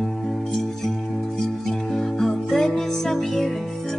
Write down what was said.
Oh goodness, up here and fill.